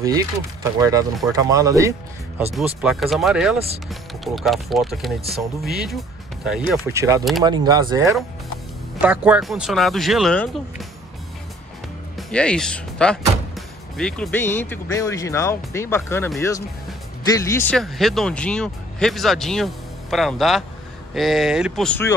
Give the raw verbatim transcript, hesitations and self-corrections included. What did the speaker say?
Veículo tá guardado no porta-mala ali, as duas placas amarelas. Vou colocar a foto aqui na edição do vídeo. Tá aí, ó, foi tirado em Maringá zero. Tá com o ar-condicionado gelando. E é isso, tá? Veículo bem íntegro, bem original, bem bacana mesmo. Delícia, redondinho, revisadinho para andar. É, ele possui, ó,